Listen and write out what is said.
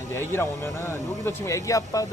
이제 애기랑 오면은 여기도 지금 애기 아빠들.